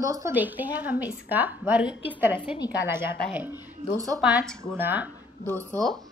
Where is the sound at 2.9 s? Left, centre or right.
Centre.